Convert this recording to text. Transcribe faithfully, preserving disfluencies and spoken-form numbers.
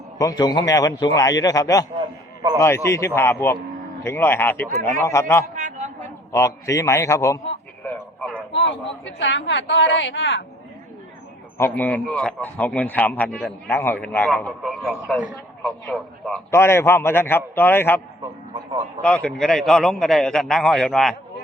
ความสูงของแม่เพิ่นสูงหลายอยู่เด้อครับเด้อ ร้อยสี่สิบห้าบวกถึงร้อยห้าสิบพุ่นเนาะครับเนาะ ออกสีไหมครับผม ห้องหกสิบสามค่ะ ต่อได้ค่ะ หกหมื่นหกหมื่นสามพันท่านนางหอยเพิ่นว่าครับ ต่อได้พร้อมมาท่านครับต่อได้ครับ ต่อขึ้นก็ได้ต่อลงก็ได้ท่านนางห้อยเพิ่นว่า